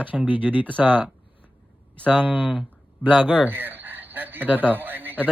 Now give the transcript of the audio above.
Reaction video dito sa isang vlogger. Ito. Ito.